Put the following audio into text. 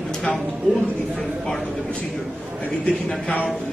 Account all the different parts of the procedure. I will take in account.